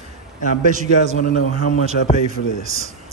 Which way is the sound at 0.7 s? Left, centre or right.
Right.